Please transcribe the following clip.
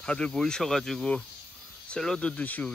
다들 모이셔가지고 샐러드 드시고.